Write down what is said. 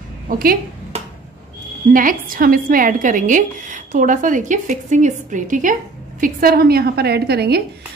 Okay, next हम इसमें add करेंगे थोड़ा सा देखिए फिक्सिंग स्प्रे, ठीक है, फिक्सर हम यहाँ पर ऐड करेंगे।